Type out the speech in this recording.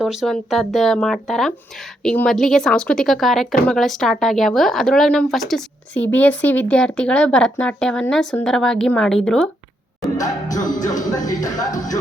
ತೋರಿಸುವಂಥದ್ದು ಮಾಡ್ತಾರೆ. ಈಗ ಮೊದಲಿಗೆ ಸಾಂಸ್ಕೃತಿಕ ಕಾರ್ಯಕ್ರಮಗಳು ಸ್ಟಾರ್ಟ್ ಆಗ್ಯಾವ. ಅದ್ರೊಳಗೆ ನಮ್ಮ ಫಸ್ಟ್ CBSE ವಿದ್ಯಾರ್ಥಿಗಳ ಭರತನಾಟ್ಯವನ್ನು ಸುಂದರವಾಗಿ ಮಾಡಿದರು.